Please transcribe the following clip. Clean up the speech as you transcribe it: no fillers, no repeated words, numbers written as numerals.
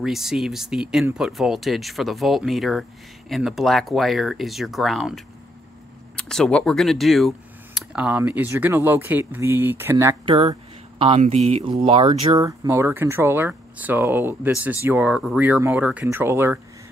Receives the input voltage for the voltmeter, and the black wire is your ground. So what we're going to do is you're going to locate the connector on the larger motor controller. So this is your rear motor controller.